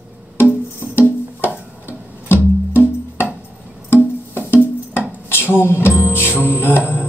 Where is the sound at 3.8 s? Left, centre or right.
Left.